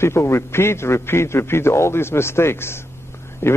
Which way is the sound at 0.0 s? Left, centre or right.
Left.